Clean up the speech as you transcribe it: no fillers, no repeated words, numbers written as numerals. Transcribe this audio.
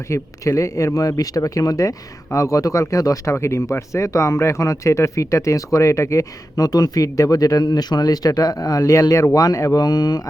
পাখি ছেলে, এর মধ্যে 20টা পাখির মধ্যে গতকালকে 10টা পাখি ডিম পারছে। তো আমরা এখন হচ্ছে এটার ফিডটা চেঞ্জ করে এটাকে নতুন ফিড দেবো, যেটা সোনালি স্টারটা লেয়ার 1 এবং।